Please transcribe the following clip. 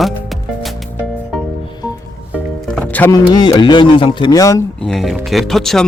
차문이 열려 있는 상태면 이렇게 터치함.